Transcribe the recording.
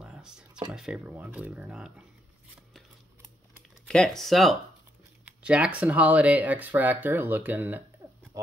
Last. It's my favorite one, believe it or not. Okay, so Jackson Holliday X-Fractor looking